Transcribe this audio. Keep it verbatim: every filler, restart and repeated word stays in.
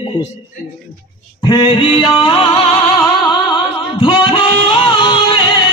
ଫେରିଆ। ଧନ।